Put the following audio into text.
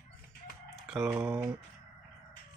Kalau.